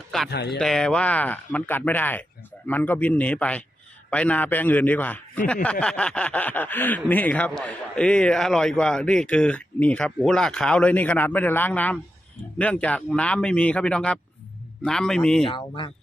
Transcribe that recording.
กัดแต่ว่ามันกัดไม่ได้ มันก็บินหนีไป ไปนาแปลงอื่นดีกว่า นี่ครับ เอออร่อยกว่า นี่คือนี่ครับโอ้รากขาวเลยนี่ขนาดไม่ได้ล้างน้ำเนื่องจากน้ำไม่มีครับพี่น้องครับ น้ำไม่มี ยาวมาก